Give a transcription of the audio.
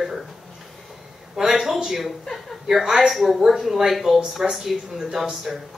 River. When I told you, your eyes were working light bulbs rescued from the dumpster.